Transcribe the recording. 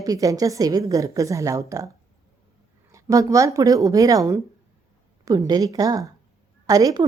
पित्यांच्या सेवेत गर्क झाला होता. भगवान पुढे उभे राहून, पुंडलिका, अरे.